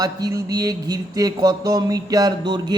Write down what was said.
পাঁচিল দিয়ে ঘিরতে কত মিটার দৈর্ঘ্যের?